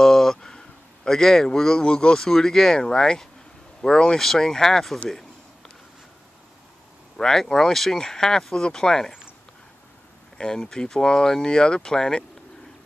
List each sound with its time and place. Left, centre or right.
0.0 s speech: centre
7.2 s speech: centre
10.3 s speech: centre